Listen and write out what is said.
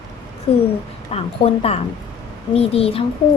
คือต่างคนต่าง มีดีทั้งคู่